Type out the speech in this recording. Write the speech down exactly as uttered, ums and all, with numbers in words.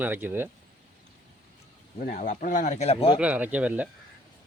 நரைக்குது. இவனே, அவ அப்பனெல்லாம் நரைக்கல அப்போ. உங்களுக்குலாம் நரைக்கவே இல்லை.